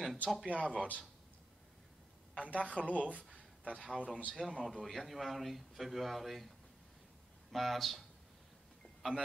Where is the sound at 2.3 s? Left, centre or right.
Right.